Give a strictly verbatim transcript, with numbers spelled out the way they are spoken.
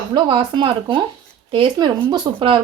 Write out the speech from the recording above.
அவ்வளோ வாசமாக இருக்கும். டேஸ்ட்டுமே ரொம்ப சூப்பராக இருக்கும்.